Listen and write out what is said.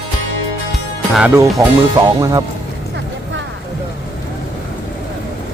หาดูของมือสองนะครับ